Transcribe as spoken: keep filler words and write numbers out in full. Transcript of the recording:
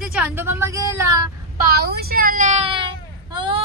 चंदू मामा गेला, पाऊस आलाय. हो.